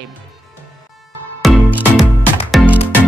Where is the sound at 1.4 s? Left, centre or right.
Centre.